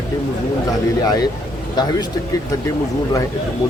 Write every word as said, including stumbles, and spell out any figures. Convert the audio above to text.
खड्डे मुजवून झालेले आहेत. दहावीस टक्के खड्डे मुजवून राह.